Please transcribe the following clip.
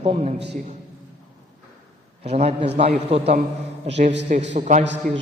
Помним всіх. Я вже навіть не знаю, хто там жив з тих сокальських.